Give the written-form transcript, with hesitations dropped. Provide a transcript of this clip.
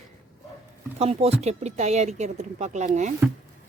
Compost எப்படி தயாரிக்கிறதுன்னு பார்க்கலாங்க.